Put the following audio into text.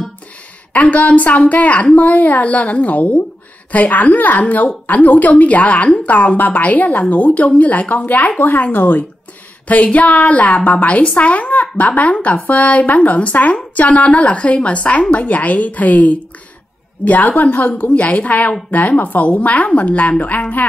Ăn cơm xong cái ảnh mới lên ảnh ngủ. Thì ảnh là ảnh ngủ chung với vợ ảnh, còn bà Bảy là ngủ chung với lại con gái của hai người. Thì do là bà Bảy sáng á, bà bán cà phê, bán đồ ăn sáng, cho nên nó là khi mà sáng bà dậy thì vợ của anh Hưng cũng dậy theo để mà phụ má mình làm đồ ăn ha.